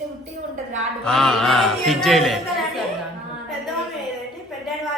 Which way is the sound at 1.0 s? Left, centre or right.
Centre.